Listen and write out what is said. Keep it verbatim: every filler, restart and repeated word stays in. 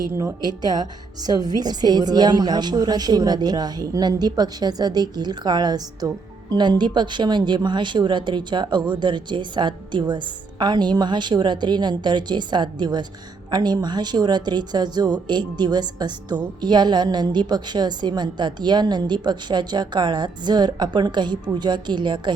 येत्या सव्वीस तसेच या फेब्रुवारीला महाशिवरात्रीमध्ये आहे. नंदी पक्षाचा देखील काळ असतो. नंदी पक्ष म्हणजे महाशिवरात्रीच्या अगोदरचे सात दिवस आणि महाशिवरात्रीनंतरचे सात दिवस आणि महाशिवरात्रीचा जो एक दिवस असतो याला नंदी पक्ष असे म्हणतात. या नंदी पक्षाच्या काळात जर आपण काही पूजा केल्या, काही.